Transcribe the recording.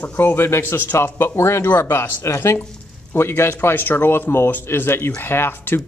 For COVID makes this tough, but we're going to do our best. And I think what you guys probably struggle with most is that you have to